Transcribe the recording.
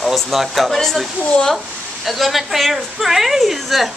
I was knocked out. I went in the pool. That's why my hair is crazy.